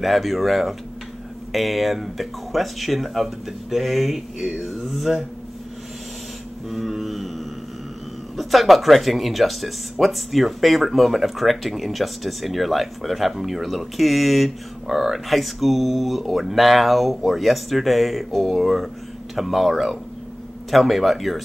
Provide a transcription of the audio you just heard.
To have you around. And the question of the day is, let's talk about correcting injustice. What's your favorite moment of correcting injustice in your life? Whether it happened when you were a little kid, or in high school, or now, or yesterday, or tomorrow. Tell me about yours.